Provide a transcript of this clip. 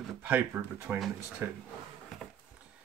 The paper between these two.